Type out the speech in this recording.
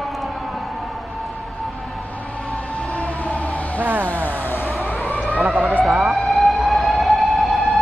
お仲間ですか？